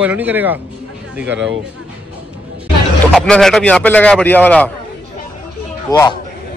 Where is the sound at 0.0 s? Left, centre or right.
Centre.